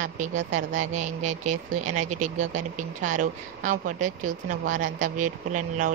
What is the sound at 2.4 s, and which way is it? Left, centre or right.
Speech, right.